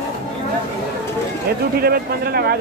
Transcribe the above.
ये दू ठी लेबे त 15 लगा।